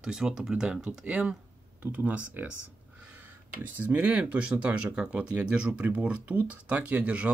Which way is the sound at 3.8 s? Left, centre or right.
Right.